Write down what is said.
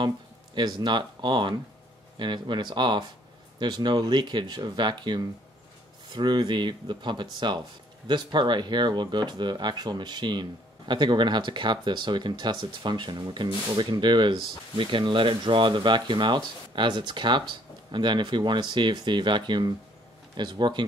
Pump is not on, and when it's off, there's no leakage of vacuum through the pump itself. This part right here will go to the actual machine. I think we're going to have to cap this so we can test its function. And what we can do is we can let it draw the vacuum out as it's capped, and then if we want to see if the vacuum is working